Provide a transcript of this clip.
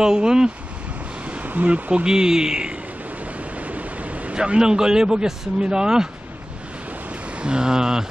뜨거운 물고기 잡는 걸 해보겠습니다.